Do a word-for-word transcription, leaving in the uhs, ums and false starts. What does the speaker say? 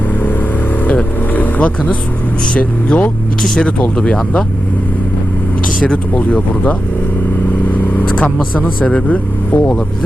Evet, bakınız şey, yol iki şerit oldu bir anda. İki şerit oluyor burada. Tıkanmasının sebebi o olabilir.